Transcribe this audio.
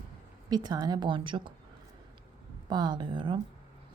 Bir tane boncuk bağlıyorum.